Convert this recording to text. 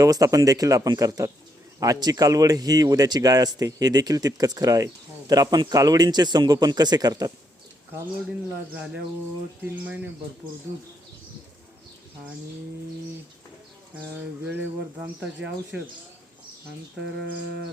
व्यवस्थापन देखील आपण करतात. आजची कालवड ही उद्याची गाय असते, हे देखील तितकंच खरं आहे. तर आपण कालवडींचे संगोपन कसे करतात? कालवडींना झाल्यावर 3 महिने भरपूर दूध आणि वेळेवर दंताचे औषध, नंतर.